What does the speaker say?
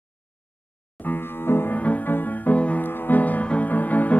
(no speech)